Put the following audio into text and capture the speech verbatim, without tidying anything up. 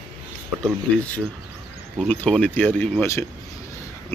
Atal bridge પૂરું થવાની તૈયારીમાં છે.